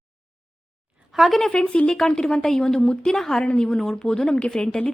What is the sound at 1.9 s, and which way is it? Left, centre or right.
A woman's voice, centre.